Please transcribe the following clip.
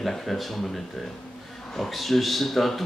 La création monétaire. Donc c'est un tout.